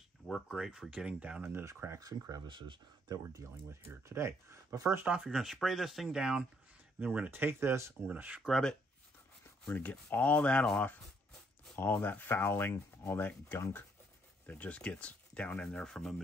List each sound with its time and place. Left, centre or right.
0.5 s speech: centre
1.4 s speech: right
2.0 s speech: right
2.4 s speech: right
3.8 s speech: right
5.2 s speech: centre
7.0 s speech: centre
8.1 s speech: centre
8.4 s speech: centre
9.7 s speech: centre
11.7 s speech: left; by 16.2 s centre